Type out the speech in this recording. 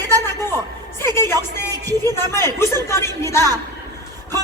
대단하고 세계 역사에 길이 남을 웃음거리입니다.